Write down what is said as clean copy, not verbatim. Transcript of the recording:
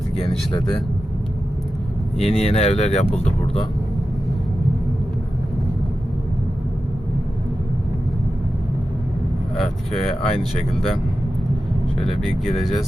Genişledi. Yeni yeni evler yapıldı burada. Evet, köye aynı şekilde şöyle bir gireceğiz.